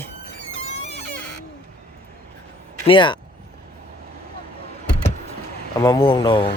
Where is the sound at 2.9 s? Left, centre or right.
Centre.